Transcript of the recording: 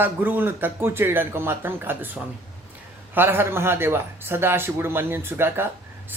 గురువులను తక్కువ చేయడానికో మాత్రం కాదు స్వామి. హర హర మహాదేవ. సదాశివుడు మన్నించుగాక.